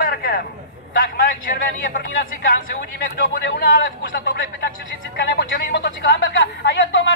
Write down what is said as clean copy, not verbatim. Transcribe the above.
Tak Marek Červený je první na cikánce, uvidíme, kdo bude u nálevku, zda to bude 45 nebo černý motocykl Hamberka a je to Marek.